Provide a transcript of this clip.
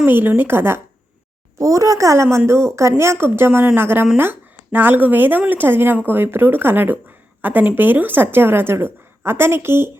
అజామిళుని కథ. పూర్వకాలమందు కన్యాకుబ్జమను నగరమున 4 వేదములు చదివిన ఒక విప్రుడు కలడు. అతని పేరు సత్యవ్రతుడు. అతనికి